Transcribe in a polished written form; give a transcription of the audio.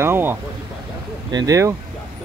Ó. Entendeu?